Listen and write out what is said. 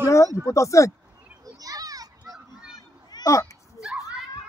Bien, je compte à 5. 1.